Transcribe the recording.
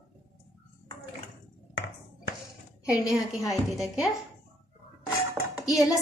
ಎಣ್ಣೆ ಹಾಕಿ ಆಯ್ತು. ಇದಕ್ಕೆ ಈ ಎಲ್ಲ.